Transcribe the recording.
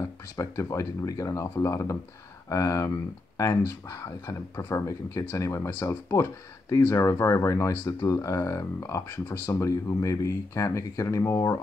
Perspective, I didn't really get an awful lot of them. And I kind of prefer making kits anyway myself, but these are a very, very nice little option for somebody who maybe can't make a kit anymore.